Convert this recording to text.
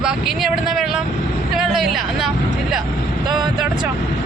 ബാക്കി ഇനി എവിടുന്ന വെള്ളം? വെള്ളമില്ല. എന്നാ ഇല്ല, തുടച്ചോ.